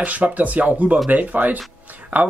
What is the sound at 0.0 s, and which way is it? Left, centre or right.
Speech, right.